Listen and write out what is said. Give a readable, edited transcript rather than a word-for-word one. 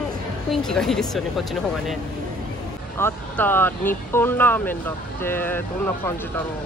雰囲気がいいですよね、こっちの方がね。あった、日本ラーメンだって。どんな感じだろう。